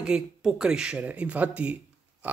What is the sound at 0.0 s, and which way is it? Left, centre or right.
Speech, centre.